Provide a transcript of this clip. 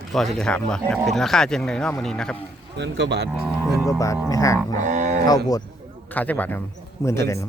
ก็สิได้ถามว่าเป็นราคาจังไดเนาะมื้อนี้นะครับ เงินก็บาท หมื่นกว่าบาทไม่ห่างเนาะเข้าบวชค่าจักบาทครับหมื่นเท่าไหร่เนาะ